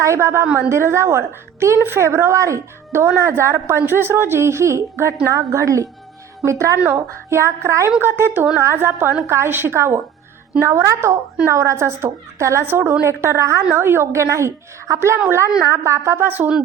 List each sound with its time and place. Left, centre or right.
0.0 s a woman's voice: right